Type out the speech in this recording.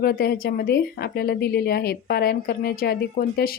त्या ह्याच्यामध्ये आपल्याला दिलेले आहेत. पारायण करण्याच्या आधी कोणत्या.